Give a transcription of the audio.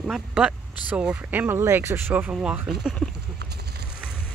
My butt sore and my legs are sore from walking.